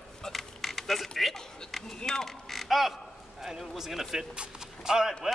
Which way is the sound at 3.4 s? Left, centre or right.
Centre.